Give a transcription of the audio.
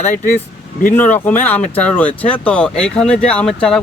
Varieties ভিন্ন রকমের আমের চারা রয়েছে। তো এইখানে যে আমের চারা।